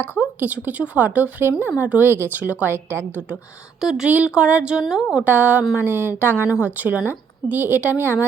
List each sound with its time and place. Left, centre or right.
0.3 s a woman's voice: right
2.7 s speech: right
3.8 s a woman's voice: centre
4.1 s a woman's voice: centre
5.2 s a woman's voice: right